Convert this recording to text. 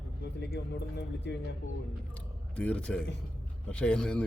Big ബോസിലേക്ക് ഒന്നുകൂടെ ഒന്ന് വിളിച്ചു കഴിഞ്ഞാൽ പോകും? തീർച്ചയായും. പക്ഷേ എന്നെ